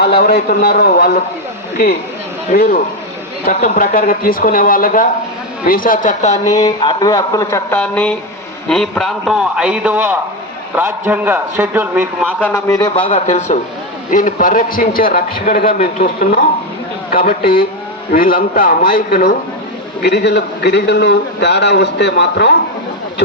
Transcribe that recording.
వాళ్ళు ఎవరైతే ఉన్నారో వాళ్ళకి మీరు చట్టం ప్రకారంగా తీసుకునే వాళ్ళగా వీసా చట్టాన్ని, అటవీ హక్కుల చట్టాన్ని, ఈ ప్రాంతం 5వ రాజ్యాంగ షెడ్యూల్ మీకు మాకన్నా మీరే బాగా తెలుసు. దీన్ని పరిరక్షించే రక్షకుడిగా మేము చూస్తున్నాం. కాబట్టి వీళ్ళంతా అమాయకులు. గిరిజనులు తేడా వస్తే మాత్రం.